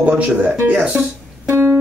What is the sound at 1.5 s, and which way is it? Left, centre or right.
Music, right.